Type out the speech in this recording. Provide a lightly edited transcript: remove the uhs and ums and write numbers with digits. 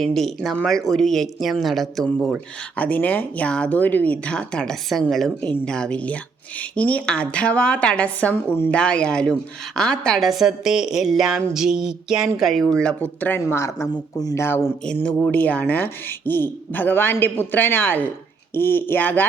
വേണ്ടി നമ്മൾ ഒരു യജ്ഞം നടത്തുമ്പോൾ അതിന് യാതൊരുവിധ തടസ്സങ്ങളും ഉണ്ടാവില്ല. ഇനി അഥവാ തടസ്സം ഉണ്ടായാലും ആ തടസ്സത്തെ എല്ലാം ജയിക്കാൻ കഴിവുള്ള പുത്രന്മാർ നമുക്കുണ്ടാവും എന്നുകൂടിയാണ് ഈ ഭഗവാന്റെ പുത്രനാൽ ഈ.